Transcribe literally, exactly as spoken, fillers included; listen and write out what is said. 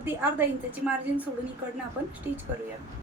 अगदी अर्धा इंचाची मार्जिन सोडून इकडनं आपण स्टिच करूया.